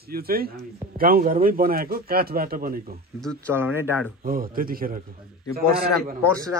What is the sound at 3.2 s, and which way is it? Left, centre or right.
Speech, centre.